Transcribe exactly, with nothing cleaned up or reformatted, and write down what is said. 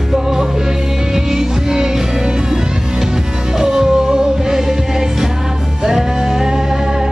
For eating. Oh, maybe next time I.